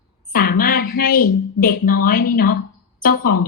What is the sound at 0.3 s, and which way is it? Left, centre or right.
A woman's voice, left.